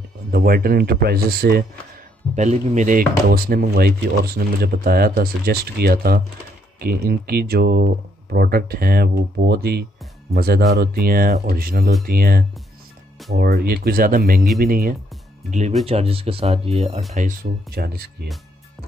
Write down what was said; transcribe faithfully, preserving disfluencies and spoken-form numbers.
The vital enterprises से पहले भी मेरे एक दोस्त ने मंगवाई थी और उसने मुझे बताया था, सजेस्ट किया था कि इनकी जो प्रोडक्ट हैं वो बहुत ही मज़ेदार होती हैं, ओरिजिनल होती हैं और ये कोई ज़्यादा महंगी भी नहीं है। डिलीवरी चार्जेस के साथ ये अट्ठाईस सौ चालीस की है।